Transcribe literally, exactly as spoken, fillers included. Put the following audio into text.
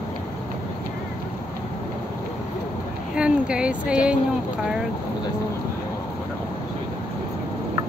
Ayan guys, ayan yung cargo.